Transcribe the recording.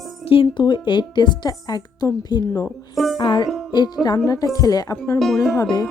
কিন্তু এর টেস্টটা একদম ভিন্ন। আর এর রান্নাটা খেলে আপনার মনে হবে।